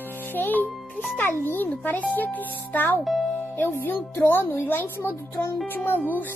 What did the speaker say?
Cheio, cristalino, parecia cristal. Eu vi um trono e lá em cima do trono tinha uma luz.